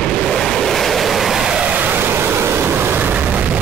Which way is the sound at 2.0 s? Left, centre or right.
Right.